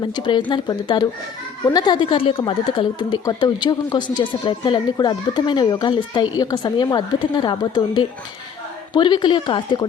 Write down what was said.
మంచి ప్రయోజనాలు పొందుతారు. ఉన్నతాధికారుల యొక్క మద్దతు కలుగుతుంది. కొత్త ఉద్యోగం కోసం చేసే ప్రయత్నాలన్నీ కూడా అద్భుతమైన యోగాలు ఇస్తాయి. ఈ యొక్క సమయం అద్భుతంగా రాబోతుంది. పూర్వీకుల యొక్క ఆస్తి కూడా.